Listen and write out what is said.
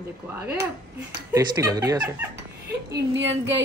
देखो आ गए। टेस्टी लग रही है ऐसे। इंडियन का।